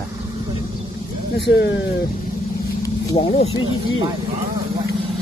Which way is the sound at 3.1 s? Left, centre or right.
Left.